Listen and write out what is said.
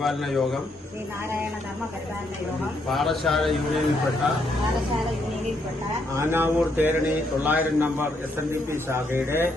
പരിപാലന യോഗം ശ്രീനാരായണ ധർമ്മ പരിപാലന യോഗം പാറശാല യൂണിയനിൽപ്പെട്ട പാറശാല യൂണിയനിൽപ്പെട്ട ആനാവൂർ തേരണി 900 നമ്പർ SNDP ശാഖയുടെ.